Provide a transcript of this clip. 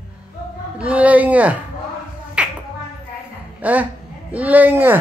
Linh à? Ê, Linh à?